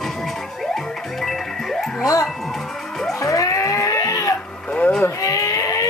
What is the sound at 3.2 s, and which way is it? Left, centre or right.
Livestock, left.